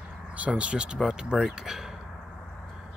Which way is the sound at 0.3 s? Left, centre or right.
Centre.